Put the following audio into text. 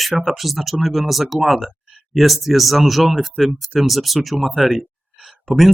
Świata przeznaczonego na zagładę. Jest zanurzony w tym zepsuciu materii. Pomiędzy